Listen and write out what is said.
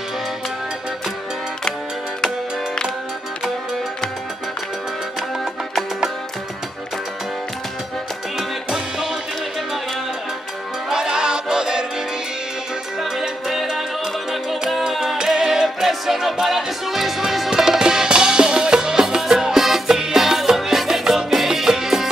Dime cuánto tendré que pagar para poder vivir. La vida entera no van a cobrar. El precio no para de subir, subir, subir. Dime cuándo eso va a parar y a dónde tengo que ir.